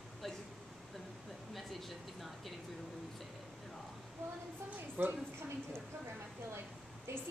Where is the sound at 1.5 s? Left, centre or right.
Centre.